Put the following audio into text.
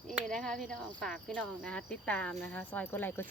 นี่นะคะพี่น้องฝากพี่น้องนะคะ ติดตามนะคะ ซอยกดไลค์กด